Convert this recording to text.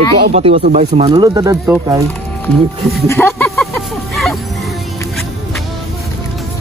Ikaw ang patiwas sa bahay sa manulod na dadto kay.